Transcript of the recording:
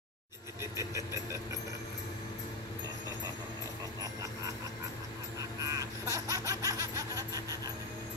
(no speech)